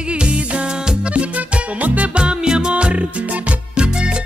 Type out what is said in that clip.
¿Cómo te va, mi amor?